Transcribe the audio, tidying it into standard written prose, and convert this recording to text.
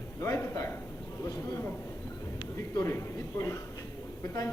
Давайте так, влаштуємо вікторину. Відповідь. Питання.